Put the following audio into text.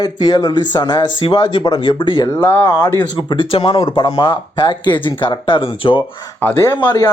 2007 release ஆன சிவாஜி படம் எப்படி எல்லா ஆடியன்ஸுக்கும் பிடிச்சமான ஒரு படமாக பேக்கேஜிங் கரெக்டாக இருந்துச்சோ, அதே மாதிரியான.